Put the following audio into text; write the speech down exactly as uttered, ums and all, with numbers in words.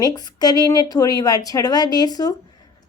Mix કરીને થોડી વાર ચડવા દેશું.